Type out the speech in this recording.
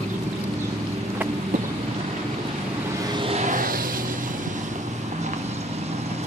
(no speech)